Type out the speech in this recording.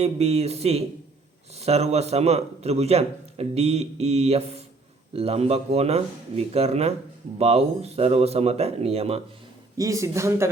ABC ಸರ್ವಸಮ ತ್ರಿಭುಜ DEF, ಲಂಬಕೋನ, ವಿಕರ್ಣ, ಬಾಹು ಸರ್ವಸಮತ ನಿಯಮ. ಈ ಸಿದ್ಧಾಂತಗಳ.